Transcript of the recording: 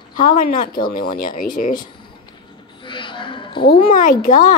How have I not killed anyone yet? Are you serious? Oh my god.